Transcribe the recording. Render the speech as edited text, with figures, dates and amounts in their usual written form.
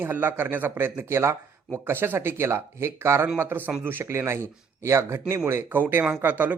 हल्ला करण्याचा प्रयत्न केला व कशासाठी केला हे कारण मात्र समजू शकले नाही. या घटनेमुळे कवठे महांकाळ तालुक्यात.